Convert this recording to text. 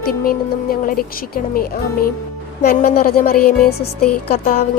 തിന്മയിൽ നിന്നും ഞങ്ങളെ രക്ഷിക്കണമേ. ആമേൻ. നന്മ നിറഞ്ഞ മറിയമേ സ്വസ്തി, കർത്താവ്.